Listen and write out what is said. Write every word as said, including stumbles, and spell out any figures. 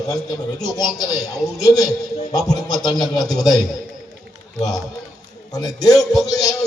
કારણ કે અમે રજૂ કોણ કરે? આવડવું જોઈએ ને. બાપુ એકમાં ત્રણ ગળાથી વધારી. વાહ. અને દેવ પગલે આવ્યો.